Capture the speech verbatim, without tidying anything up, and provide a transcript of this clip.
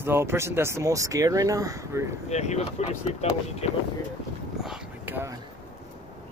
The person that's the most scared right now? Yeah, he was pretty freaked out when he came up here. Oh my god.